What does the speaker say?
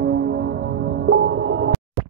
(no speech)